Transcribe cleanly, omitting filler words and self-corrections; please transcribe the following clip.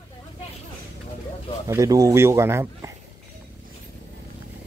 เราไปดูวิวก่อนนะครับ